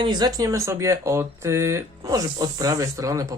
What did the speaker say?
I zaczniemy sobie może od prawej strony po